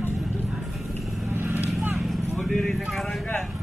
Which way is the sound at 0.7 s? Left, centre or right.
Centre.